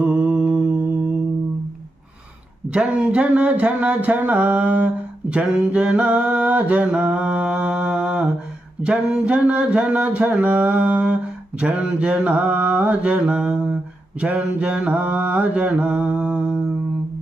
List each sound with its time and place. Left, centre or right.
0.0 s mantra: right
2.7 s a sound: centre
14.2 s mantra: right